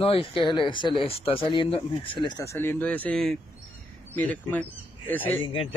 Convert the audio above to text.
No, es que se le está saliendo ese, mire cómo ese.